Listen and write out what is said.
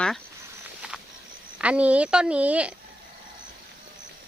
อันนี้ต้นนี้